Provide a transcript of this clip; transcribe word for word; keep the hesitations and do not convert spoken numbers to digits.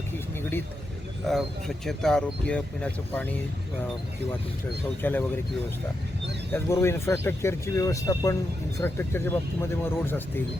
निगडीत अ, स्वच्छता, आरोग्य, पिण्याचं पाणी अ, किंवा तुमचं शौचालय वगैरेची व्यवस्था. त्याचबरोबर इन्फ्रास्ट्रक्चरची व्यवस्था पण, इन्फ्रास्ट्रक्चरच्या बाबतीमध्ये मग रोड्स असतील.